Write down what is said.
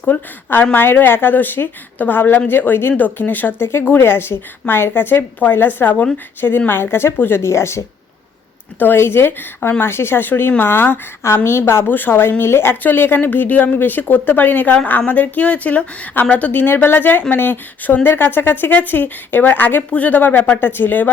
School, আর মায়েরও একাদশী, তো ভাবলাম যে ওই দিন দক্ষিণেশ্বর থেকে ঘুরে আসি, মায়ের কাছে পয়লা শ্রাবণ সেদিন মায়ের কাছে পুজো দিয়ে আসি। তো এই যে আমার মাসি শাশুড়ি মা, আমি, বাবু সবাই মিলে। অ্যাকচুয়ালি এখানে ভিডিও আমি বেশি করতে পারিনি, কারণ আমাদের কি হয়েছিল, আমরা তো দিনের বেলা যাই, মানে সন্ধ্যের কাছাকাছি গেছি, এবার আগে পুজো দেওয়ার ব্যাপারটা ছিল, এবার।